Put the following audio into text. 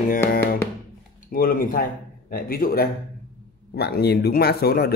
Mua là mình thay. Đấy, ví dụ đây, các bạn nhìn đúng mã số là được.